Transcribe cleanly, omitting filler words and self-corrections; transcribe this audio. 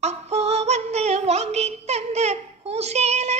அப்போ வந்து வாங்கி தந்த பூசேல.